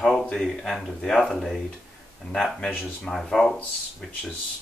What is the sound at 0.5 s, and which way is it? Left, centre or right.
Speech, centre.